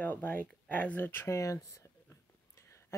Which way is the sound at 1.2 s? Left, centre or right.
Left.